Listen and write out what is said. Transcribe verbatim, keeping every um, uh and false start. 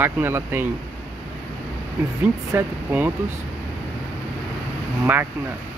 Máquina ela tem vinte e sete pontos. Máquina.